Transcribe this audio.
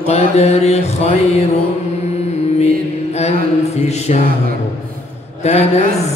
Qadri khairun min alfi syahr.